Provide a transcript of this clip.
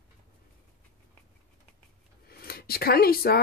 Ich kann nicht sagen,